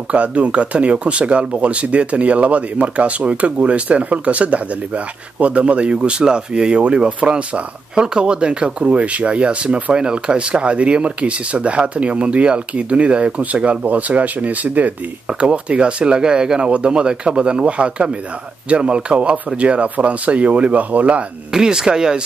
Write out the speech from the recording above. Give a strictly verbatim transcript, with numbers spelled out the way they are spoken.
Adduunka tan iyo kun sagaal boqol sideetan iyo labadii, markaas oo ay ka guulaysteen xulka saddexda libaax wadamada Yugoslafiya iyo weliba Faransa. Xulka wadanka Croatia ayaa semifinalka iska xaadiriyay markiisii saddexaad tan iyo mundiyaalkii dunida ee kun sagaal boqol sagaashan iyo sideedii. Marka waqtigaasi laga eegana, wadamada ka badan waxaa ka mid ah Jarmalka oo afar jeera, Faransa iyo weliba Holland. Ingiriiska ayaa.